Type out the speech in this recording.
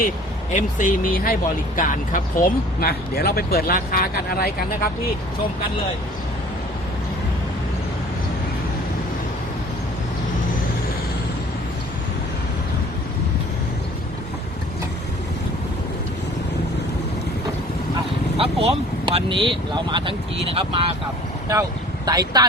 MC มีให้บริการครับผมมาเดี๋ยวเราไปเปิดราคากันอะไรกันนะครับพี่ชมกันเลย ครับผมวันนี้เรามาทั้งทีนะครับมากับเจ้าไททัน